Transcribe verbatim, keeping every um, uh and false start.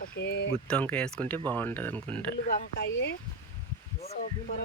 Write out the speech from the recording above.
గుత్తి వంకాయ వేసుకుంటే బాగుంటుంది అనుకుంటా. వంకాయ సూపర్.